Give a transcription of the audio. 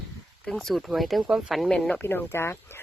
ถึงสูตรหวยถึงความฝันแม่นเนาะพี่น้องจ้า